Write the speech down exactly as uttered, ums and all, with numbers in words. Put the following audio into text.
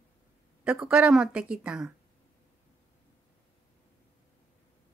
どこから持ってきたん？